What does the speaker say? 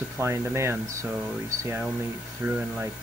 Supply and demand. So you see I only threw in like